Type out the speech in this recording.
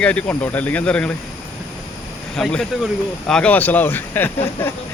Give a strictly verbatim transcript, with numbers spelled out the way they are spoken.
ആയിട്ട് കൊണ്ടോട്ടെ, അല്ലെങ്കിൽ എന്താ പറയുക, നമ്മൾ ആകെ വഷളാവും.